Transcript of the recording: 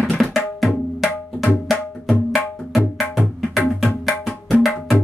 (no speech)